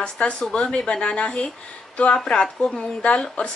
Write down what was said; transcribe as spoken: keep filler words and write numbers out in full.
नाश्ता सुबह में बनाना है तो आप रात को मूंग दाल और।